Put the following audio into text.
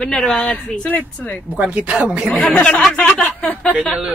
Bener banget sih. Sulit, sulit. Bukan kita mungkin. Bukan skripsi kita. Kayaknya lu.